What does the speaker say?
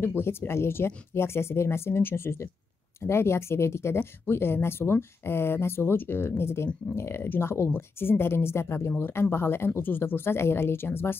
Bu heç bir allergiya reaksiyası verməsi mümkünsüzdür. Və reaksiya verdikdə də bu məhsulun necə deyim, günahı olmur. Sizin dərinizdə problem olur. Ən bahalı, ən ucuz da vursaz, əgər allergiyanız varsa,